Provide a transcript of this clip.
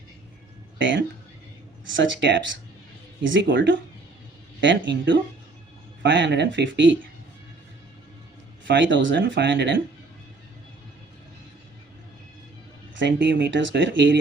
10 such caps is equal to 10 into 550, 5500 centimeter square area.